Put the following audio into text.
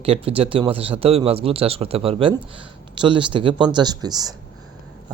Catfish জাতীয় মাছের সাথে ওই মাছগুলো চাষ করতে পারবেন 40 থেকে 50 পিস।